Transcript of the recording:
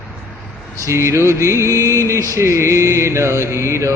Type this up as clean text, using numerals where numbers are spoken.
চিরদিন সে নাহি।